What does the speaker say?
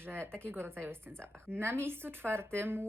Takiego rodzaju jest ten zapach. Na miejscu czwartym.